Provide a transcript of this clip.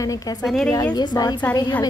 मैंने कैसे बने रहिए, बहुत सारे।